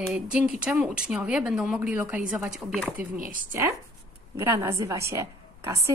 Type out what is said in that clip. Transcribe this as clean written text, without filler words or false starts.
Dzięki czemu uczniowie będą mogli lokalizować obiekty w mieście. Gra nazywa się Kasyno.